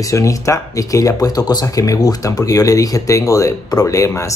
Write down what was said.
Nutricionista es que ella ha puesto cosas que me gustan, porque yo le dije tengo de problemas.